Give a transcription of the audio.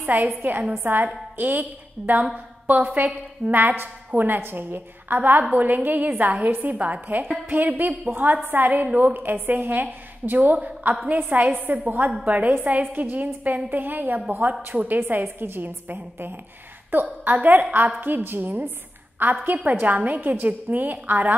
Size के अनुसार एकदम परफेक्ट मैच होना चाहिए। अब आप बोलेंगे ये जाहिर सी बात है, फिर भी बहुत सारे लोग ऐसे हैं जो अपने साइज़ से बहुत बड़े साइज़ की जीन्स पहनते हैं या बहुत छोटे साइज़ की जीन्स पहनते हैं। तो अगर आपकी जीन्स आपके पजामे के जितनी आराम